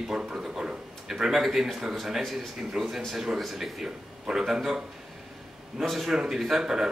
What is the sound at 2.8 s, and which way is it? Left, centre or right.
A man's voice, centre.